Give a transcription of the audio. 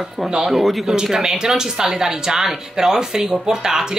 No, logicamente non ci stanno le damigiane, però è un frigo portatile.